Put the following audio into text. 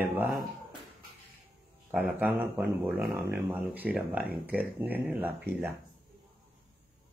Ba, kala-kalan kuandu bolu ona ami-nia maluk sira ba inkéritu ne'e, ne'e la fila.